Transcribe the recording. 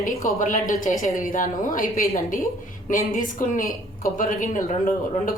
కొబ్బరి లడ్డు చేసేది విధానం అయిపోయిందండి. నేను తీసుకున్న కొబ్బరి గిన్నెలు రెండు.